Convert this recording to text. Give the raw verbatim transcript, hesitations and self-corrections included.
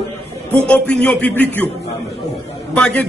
Pou opinyon piblik yo. Pa gen.